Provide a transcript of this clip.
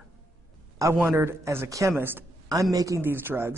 I wondered, as a chemist, I'm making these drugs.